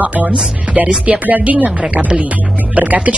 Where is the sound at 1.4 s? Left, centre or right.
Right.